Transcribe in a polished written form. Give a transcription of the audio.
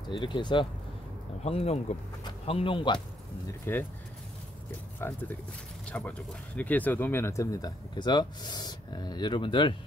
자, 이렇게 해서 황룡금, 황룡관 이렇게 반듯하게 잡아주고 이렇게 해서 놓으면 됩니다. 이렇게 해서 여러분들.